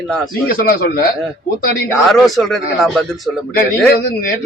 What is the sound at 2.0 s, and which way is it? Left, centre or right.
Speech, centre.